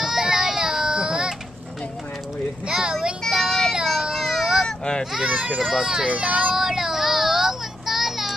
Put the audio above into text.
I have to give this kid a buck too.